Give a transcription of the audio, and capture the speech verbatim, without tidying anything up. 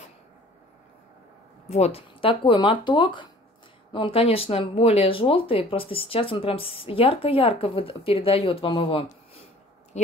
Вот такой моток. Он, конечно, более желтый, просто сейчас он прям ярко-ярко передает вам его.